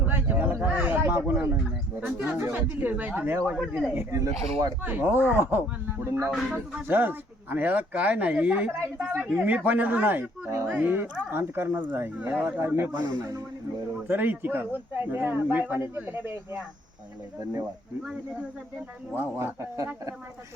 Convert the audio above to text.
याला काय मागून आणायचं नाही. बरोबर, देवाची देवाची दिली. दिलं तर वाढतं. हो. पुढे नाव निघेल. सहज. आणि ह्याला काय नाही, मी पाण्याचं नाही, मी अंतकरणाचं आहे. याला काय मी पाणा नाही. तरी ती का मी पाण्याचं. चांगलं आहे, धन्यवाद. वा वा.